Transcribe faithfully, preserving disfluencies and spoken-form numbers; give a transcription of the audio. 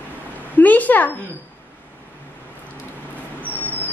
Misha.